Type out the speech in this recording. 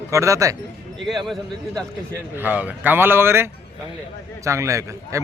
कडदात आहे. हो का? कामाला वगैरे चांगलं आहे का? काही?